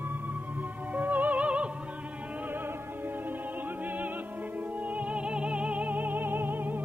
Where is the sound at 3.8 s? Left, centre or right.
Right.